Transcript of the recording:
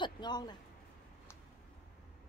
Thịt ngon nè.